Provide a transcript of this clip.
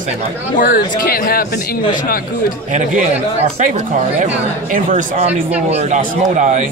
Words can't happen, English not good. And again, our favorite card ever, Inverse Omni Lord Asmodai.